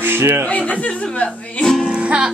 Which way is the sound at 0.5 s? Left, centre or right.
Left.